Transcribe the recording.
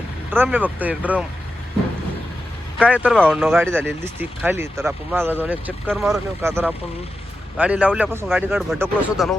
Drum आहे फक्त एक ड्रम. काय तर भावांनो, गाडी झालेली दिसती खाली. तर आपण मागं जाऊन एक चक्कर मारून येऊ का? तर आपण गाडी लावल्यापासून गाडीकडे भटकलो सुद्धा.